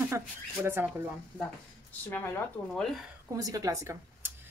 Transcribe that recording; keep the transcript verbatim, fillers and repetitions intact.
Vă dați seama că îl luam, da. Și mi-am mai luat unul cu muzică clasică.